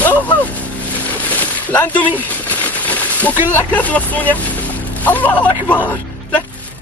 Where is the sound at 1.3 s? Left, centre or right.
Left.